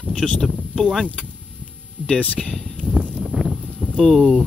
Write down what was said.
Just a blank disc. Oh.